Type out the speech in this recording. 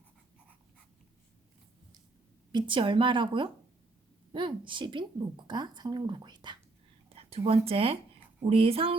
밑이 얼마라고요? 10인 로그가 상용 로그이다. 자, 두 번째, 우리